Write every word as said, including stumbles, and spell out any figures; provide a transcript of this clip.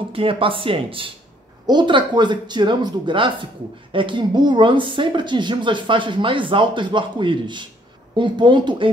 Quem é paciente. Outra coisa que tiramos do gráfico é que em bull run sempre atingimos as faixas mais altas do arco-íris. Um ponto.